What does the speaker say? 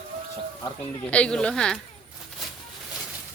আচ্ছা, আর কোন দিকে? এইগুলো, হ্যাঁ।